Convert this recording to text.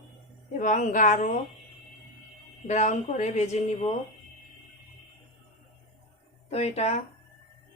এবং গাঢ় ব্রাউন করে ভেজে নিব। তো এটা।